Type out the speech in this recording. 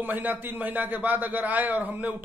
महीना 3 महीना के बाद अगर आए और हमने।